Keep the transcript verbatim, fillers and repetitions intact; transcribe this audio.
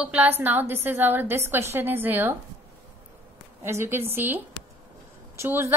So class, now this is our this question is here. As you can see, choose the